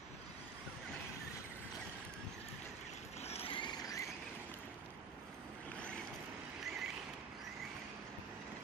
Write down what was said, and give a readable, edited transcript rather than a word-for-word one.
(no speech)